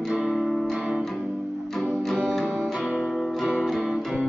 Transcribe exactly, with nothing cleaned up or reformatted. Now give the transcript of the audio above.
(no speech)